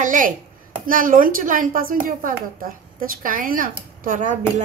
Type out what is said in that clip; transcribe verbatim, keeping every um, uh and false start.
घाले ना लोणचें लायन पासून जेवपाक जाता, तशें कांय ना. तोरा बिला.